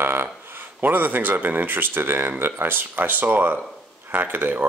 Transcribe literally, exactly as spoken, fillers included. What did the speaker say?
Uh, one of the things I've been interested in that I, I saw a Hackaday.